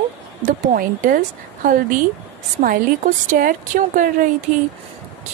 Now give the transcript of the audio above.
The point is, Haldi Smiley को stare क्यों कर रही थी?